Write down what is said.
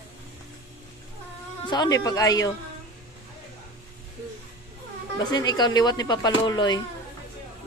Saan di pag-ayo? Basin ikaw liwat ni Papa Loloy.